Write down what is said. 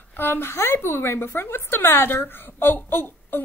Hi, Blue Rainbow Friend. What's the matter? Oh.